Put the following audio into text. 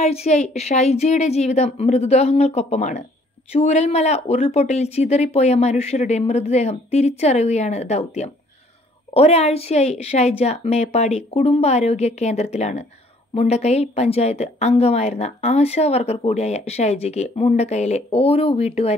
ആഴ്ചയായി ഷൈജയുടെ ജീവിതം മൃതദേഹങ്ങൾക്കൊപ്പമാണ്. ചൂരൽമല ഉരുൾപൊട്ടലിൽ ചിതറിപ്പോയ മനുഷ്യരുടെ മൃതദേഹം തിരിച്ചറിയുകയാണ് ദൗത്യം. ഒരാഴ്ചയായി ഷൈജ മേപ്പാടി കുടുംബാരോഗ്യ കേന്ദ്രത്തിലാണ്. മുണ്ടക്കൈയിൽ പഞ്ചായത്ത് അംഗമായിരുന്ന ആശാ വർക്കർ കൂടിയായ ഷൈജയ്ക്ക് മുണ്ടക്കൈയിലെ ഓരോ വീട്ടുകാരും.